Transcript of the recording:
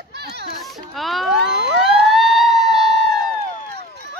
Oh.